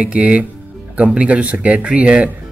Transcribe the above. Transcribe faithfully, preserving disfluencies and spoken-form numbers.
कि कंपनी का जो सेक्रेटरी है।